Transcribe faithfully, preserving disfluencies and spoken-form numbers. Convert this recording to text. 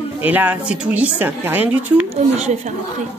Et là, c'est tout lisse, il n'y a rien du tout. Oh, mais je vais faire après.